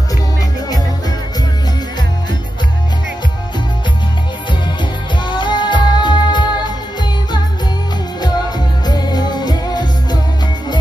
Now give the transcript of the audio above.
Me etiquetas todas las fotos, verán, a mi face.